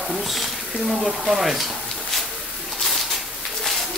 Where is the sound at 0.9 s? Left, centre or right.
Centre.